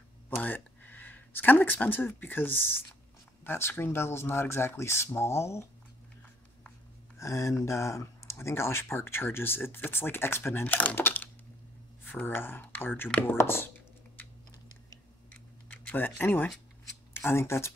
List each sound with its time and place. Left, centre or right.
0.4 s speech: left
7.2 s speech: left
15.7 s speech: centre; by 17.7 s left